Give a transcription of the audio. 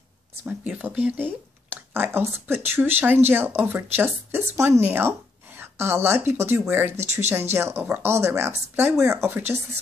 It's my beautiful Band-Aid. I also put TruShine Gel over just this one nail. A lot of people do wear the TruShine Gel over all their wraps, but I wear it over just this